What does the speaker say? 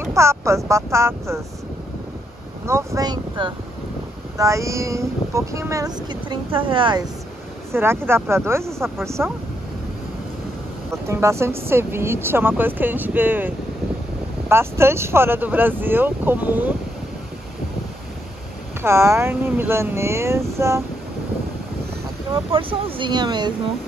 Tem papas, batatas, 90. Daí, um pouquinho menos que 30 reais. Será que dá pra dois essa porção? Tem bastante ceviche, é uma coisa que a gente vê bastante fora do Brasil, comum. Carne milanesa. Aqui é uma porçãozinha mesmo.